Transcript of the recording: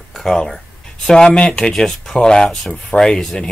Color. So I meant to just pull out some phrases in